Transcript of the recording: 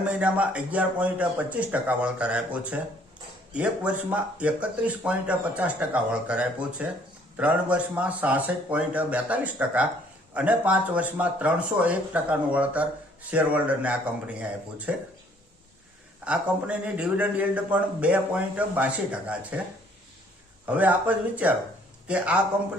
મહિનામાં 11.25% વળતર આપ્યું છે. એક વર્ષમાં 31.50% વળતર આપ્યું છે. 3 વર્ષમાં 66.42% અને 5 વર્ષમાં 301%નું વળતર શેરહોલ્ડરને આ કંપનીએ આપ્યું છે. આ કંપનીની ડિવિડન્ડ યીલ્ડ પણ 2.82% છે. હવે આપ જ વિચારો કે આ કંપની.